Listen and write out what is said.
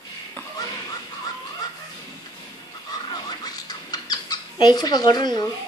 He dicho Pacorro no.